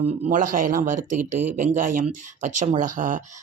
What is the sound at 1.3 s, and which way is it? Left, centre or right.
Speech, right.